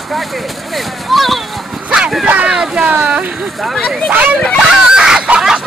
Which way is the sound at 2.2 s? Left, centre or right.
Right.